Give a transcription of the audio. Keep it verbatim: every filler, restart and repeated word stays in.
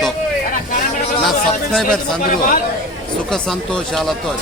నా సబ్స్క్రైబర్స్ అందరూ సుఖ సంతోషాలతో.